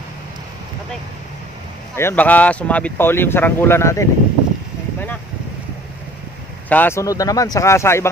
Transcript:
Ayun, baka sumabit pa uli yung saranggola natin eh. Iba na. Sa sunod na naman, saka sa ibang